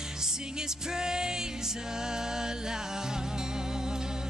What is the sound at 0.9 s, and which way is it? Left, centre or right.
Music, centre.